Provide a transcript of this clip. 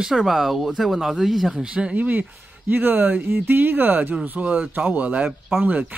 事儿吧，我在我脑子印象很深，因为第一个就是说找我来帮着。